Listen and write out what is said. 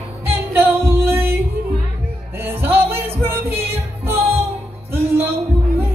And only, there's always room here for the lonely.